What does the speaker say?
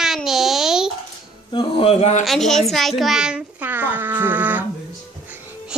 Granny. Oh, and here's my grandpa.